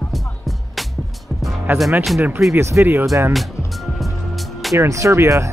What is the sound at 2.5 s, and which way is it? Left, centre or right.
Speech, right.